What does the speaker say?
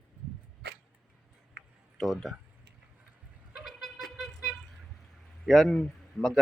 Toda. Yan.